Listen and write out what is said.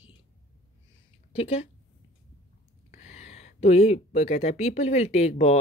ठीक है, तो ये कहता है people will take.